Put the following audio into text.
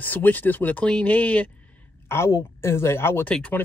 Switch this with a clean head, I will take 20.